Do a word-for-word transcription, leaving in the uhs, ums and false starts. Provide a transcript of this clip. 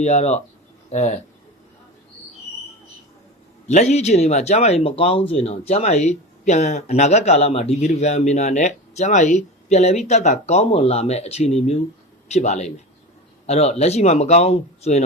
ကတော့အဲလက်ရှိအခြေအနေမှာကျန်းမာရေးမကောင်းဆိုရင်တော့ကျန်းမာရေးပြန်အနာဂတ်ကာလမှာဒီဗီဒီယိုမြင်တာနဲ့ကျန်းမာရေးပြန်လည်ပြီးတတ်တာကောင်းမွန်လာမဲ့အခြေအနေမျိုးဖြစ်ပါလိမ့်မယ်။အဲ့တော့လက်ရှိမှာမကောင်းဆိုရင်။